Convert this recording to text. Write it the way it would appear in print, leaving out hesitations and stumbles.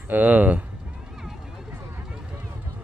เออ